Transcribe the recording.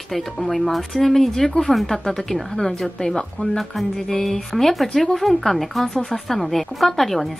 きたいと思います。ちなみに15分経った時の肌の状態はこんな感じです。やっぱ15分間ね、乾燥させたので、ここあたりはね、